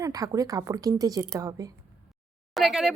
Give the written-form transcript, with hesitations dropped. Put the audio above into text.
ঠাকুরের কাপড় কিনতে যেতে হবে। এখানে।